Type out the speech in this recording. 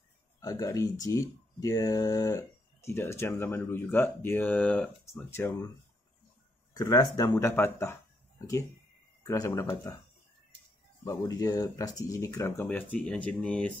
Agak rigid. Dia tidak macam zaman dulu juga. Dia macam keras dan mudah patah. Okey. Keras dan mudah patah. Sebab body dia plastik jenis keras, bukan plastik yang jenis.